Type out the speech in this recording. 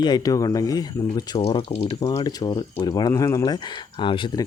ഈ ഐറ്റമൊക്കെ ഉണ്ടെങ്കിൽ നമുക്ക് ചോറൊക്കെ ഒരുപാട് ചോറ്, ഒരുപാടെന്ന് പറഞ്ഞാൽ നമ്മളെ ആവശ്യത്തിന്.